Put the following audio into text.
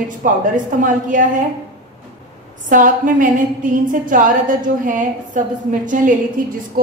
मिर्च पाउडर इस्तेमाल किया है। साथ में मैंने 3 से 4 अदद जो है सब्ज मिर्चें ले ली थी, जिसको